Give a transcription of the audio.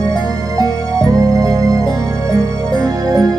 (no speech)